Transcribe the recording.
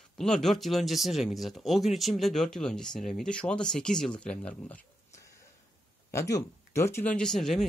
Bunlar 4 yıl öncesinin RAM'iydi zaten. O gün için bile 4 yıl öncesinin RAM'iydi. Şu anda 8 yıllık RAM'ler bunlar. Ya diyorum 4 yıl öncesinin RAM'ini.